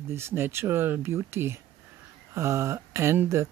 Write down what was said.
This natural beauty and the